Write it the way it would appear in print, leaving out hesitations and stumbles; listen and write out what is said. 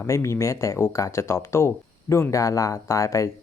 ไม่มีแม้แต่โอกาสจะตอบโต้ ด้วงดาราตายไป